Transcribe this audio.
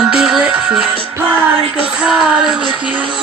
Be lit here. Party goes harder with you.